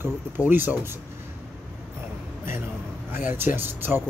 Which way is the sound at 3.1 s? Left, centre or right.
Right.